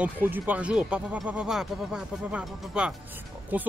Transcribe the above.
On produit par jour. Pa, pa, pa, pa, pa, pa, pa, pa, pa, pa, pa, pa, pa.